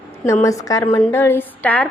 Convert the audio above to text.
नमस्कार मंडळी, स्टार.